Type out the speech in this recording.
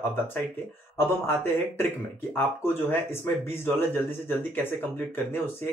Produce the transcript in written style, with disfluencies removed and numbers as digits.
Website के। अब हम आते हैं ट्रिक में कि आपको जो है इसमें $20 जल्दी से जल्दी कैसे कंप्लीट करने हैं, उससे।